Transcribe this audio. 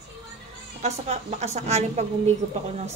Baka sakaling pag humigop ako ng